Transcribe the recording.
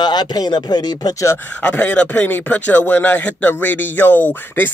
I paint a pretty picture. I paint a pretty picture when I hit the radio. They